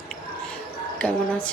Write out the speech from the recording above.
কেমন আছে?